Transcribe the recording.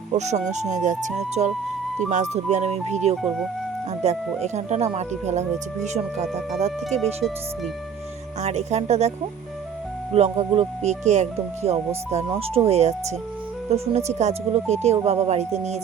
ওর সঙ্গে সঙ্গে যাচ্ছি, মানে চল তুই মাছ ধরবি আর আমি ভিডিও করব। আর দেখো এখানটা না মাটি ফেলা হয়েছে, ভীষণ কাদা, কাদার থেকে বেশি হচ্ছে স্লিপ। আর এখানটা দেখো লঙ্কাগুলো পেকে একদম কি অবস্থা, নষ্ট হয়ে যাচ্ছে। তো শুনেছি গাছগুলো কেটে ওর বাবা বাড়িতে নিয়ে।